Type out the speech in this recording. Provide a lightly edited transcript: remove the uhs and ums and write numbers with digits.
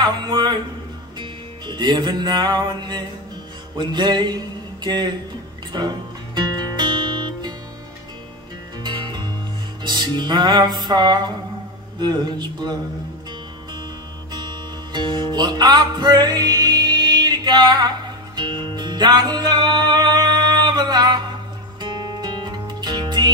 Word, but every now and then when they get cut, I see my father's blood. Well, I pray to God and I love a lot. Keep the